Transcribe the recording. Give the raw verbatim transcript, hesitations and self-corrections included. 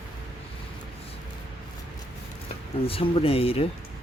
한 삼분의 일을.